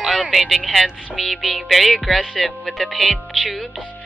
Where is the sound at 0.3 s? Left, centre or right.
Centre.